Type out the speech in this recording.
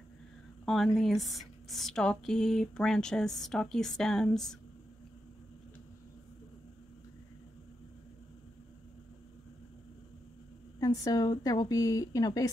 on these stalky branches, stalky stems. And so there will be, you know,